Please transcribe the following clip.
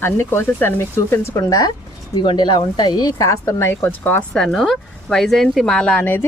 అన్ని కోసేసాను మీకు చూపించకుండా. ఇదిగోండి ఇలా ఉంటాయి, కాస్తున్నాయి, కొంచెం కోస్తాను. వైజయంతి మాల అనేది.